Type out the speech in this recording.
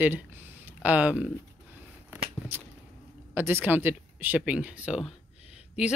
A discounted shipping. So these